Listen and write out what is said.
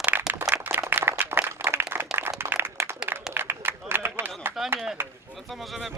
Pytanie. No co możemy